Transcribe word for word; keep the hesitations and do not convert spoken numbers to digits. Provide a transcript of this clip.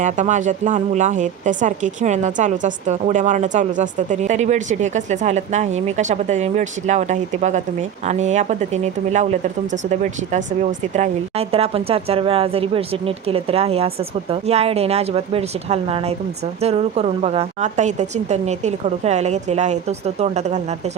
आता माझ्यात लहान मुलं आहेत, तर सारखे खेळणं चालूच असतं, उड्या मारणं चालूच असतं, तरी तरी बेडशीट हे कसलंच हालत नाही. मी कशा पद्धतीने बेडशीट लावत आहे ते बघा तुम्ही. आणि या पद्धतीने तुम्ही लावलं तर तुमचं सुद्धा बेडशीट असं व्यवस्थित राहील. नाहीतर आपण चार चार वेळा जरी बेडशीट नीट केलं तरी आहे असंच होतं. या आयडियाने अजिबात बेडशीट हलणार नाही तुमचं, जरूर करून बघा. आता इथं चिंतनने तेलखडू खेळायला घेतलेला आहे, तोच तो तोंडात घालणार. त्याच्या.